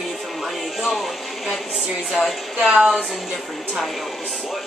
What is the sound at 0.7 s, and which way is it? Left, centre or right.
A woman's voice, centre.